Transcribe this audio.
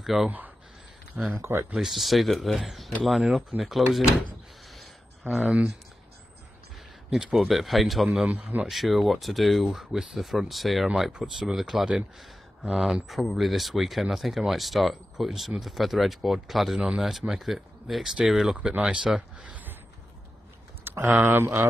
Go. Quite pleased to see that they're lining up and they're closing. Need to put a bit of paint on them. I'm not sure what to do with the fronts here. I might put some of the cladding, and probably this weekend I think I might start putting some of the FeatherEdge board cladding on there to make the exterior look a bit nicer.